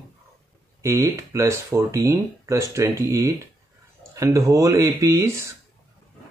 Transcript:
8 plus 14 plus 28, and the whole AP is.